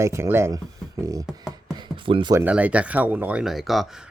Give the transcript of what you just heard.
แข็งแรงนี่ ฝุ่นอะไรจะเข้าน้อยหน่อยก็